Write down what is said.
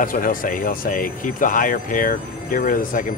That's what he'll say. He'll say, keep the higher pair, get rid of the second.